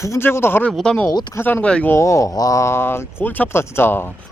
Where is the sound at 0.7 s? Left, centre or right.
Centre.